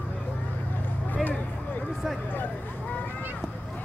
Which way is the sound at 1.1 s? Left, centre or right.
Left.